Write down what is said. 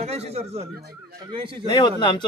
सगळ्यांशी चर्चा झाली, सगळ्यांशी. नाही होत ना आमचं.